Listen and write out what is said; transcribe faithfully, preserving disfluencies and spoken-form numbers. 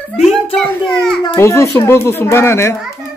Bin ton değerinde. Bozulsun bozulsun, bana ne?